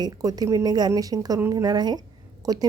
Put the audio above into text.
कोथिंबीरने garnishing करून घेणार आहे. कोथिंबीर.